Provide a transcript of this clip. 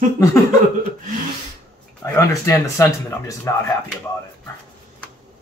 I understand the sentiment, I'm just not happy about it.